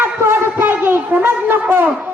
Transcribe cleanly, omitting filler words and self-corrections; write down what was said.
चोर समज नको.